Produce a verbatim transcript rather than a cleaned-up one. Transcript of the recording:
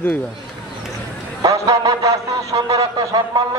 দুইবার। দশ নম্বর জার্সি সুন্দর একটা শট মারলো।